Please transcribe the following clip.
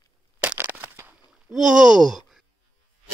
Whoa!